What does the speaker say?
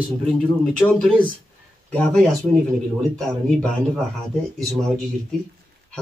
Sun bira hin jiru. Micoon tunis gaafa Yaasminii fi Nabiil walitti aaranii ba'anirraa kaatee isumaa hojii jirti.